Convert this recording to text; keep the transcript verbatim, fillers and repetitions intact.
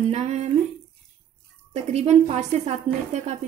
भुनना है हमें। तकरीबन पाँच से सात मिनट तक आप।